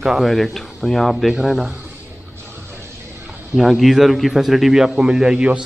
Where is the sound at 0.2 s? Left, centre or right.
Centre.